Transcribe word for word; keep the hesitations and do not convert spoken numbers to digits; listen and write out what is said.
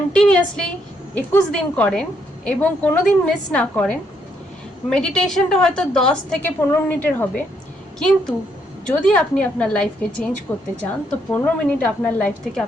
Continuously একুশ দিন করেন এবং কোনো দিন মিস না করেন, মেডিটেশনটা হয়তো দশ থেকে পনেরো মিনিটের হবে, কিন্তু যদি আপনি আপনার লাইফকে চেঞ্জ করতে চান, তো পনেরো মিনিট আপনার লাইফ থেকে।